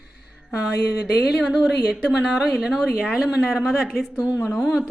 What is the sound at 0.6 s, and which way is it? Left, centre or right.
Speech, right.